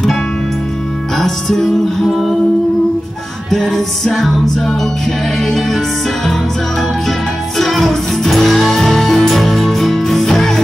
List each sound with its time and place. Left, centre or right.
1.1 s music: centre
2.0 s music: centre
3.4 s music: centre
7.1 s music: centre